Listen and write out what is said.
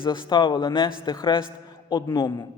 Заставили нести хрест одному.